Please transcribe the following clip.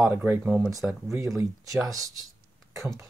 Lot of great moments that really just completely.